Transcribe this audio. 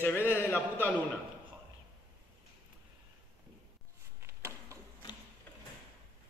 Se ve desde la puta luna. Joder.